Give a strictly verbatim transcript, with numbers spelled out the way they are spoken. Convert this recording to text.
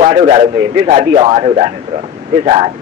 အားထုတ်တာလို့မေးသစ္စာသိအောင်အားထုတ်တာနဲ့ဆိုတော့သစ္စာ။